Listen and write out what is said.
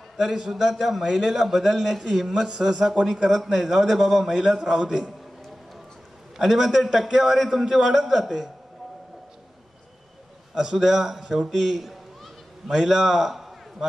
तरी सुद्धा त्या महिलेला बदलण्याची हिंमत सहसा कोणी करत नाही. जाऊ दे बाबा, महिलाच राहू दे. आणि मग ते टक्केवारी तुमची वाढत जाते. असू द्या, शेवटी महिला.